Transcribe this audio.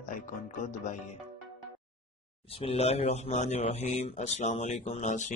Icon को दबाइए। बिस्मिल्लाहिर्रहमानिर्रहीम। अस्सलाम वालेकुम नाज़रीन।